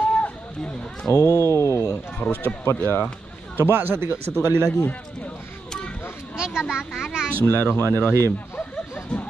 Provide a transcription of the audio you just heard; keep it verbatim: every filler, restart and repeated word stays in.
Oh, harus cepat ya. Coba satu, satu kali lagi. Ini kebakaran. Bismillahirrahmanirrahim.